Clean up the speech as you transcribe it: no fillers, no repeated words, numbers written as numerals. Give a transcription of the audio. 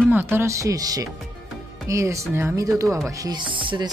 も新しいし、いいですね。網戸ドアは必須で